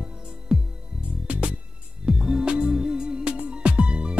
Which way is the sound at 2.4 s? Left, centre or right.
Right.